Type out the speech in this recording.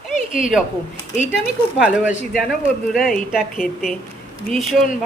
এই রকম। এইটা আমি খুব ভালোবাসি জানো বন্ধুরা, এইটা খেতে ভীষণ।